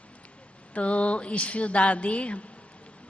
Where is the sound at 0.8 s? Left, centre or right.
Left.